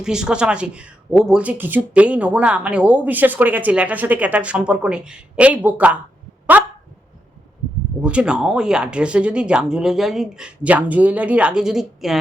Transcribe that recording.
ফিস কষা মাসি, ও বলছে কিছুতেই নেবো না, মানে ও বিশ্বাস করে গেছে ল্যাটার সাথে ক্যাতার সম্পর্ক নেই। এই বোকা পাপ। ও বলছে না, ওই অ্যাড্রেসে যদি জাং জুয়েলারির আগে যদি